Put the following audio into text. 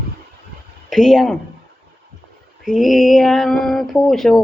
เพียงผู้สุ